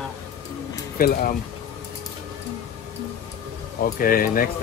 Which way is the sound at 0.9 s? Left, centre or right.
Left.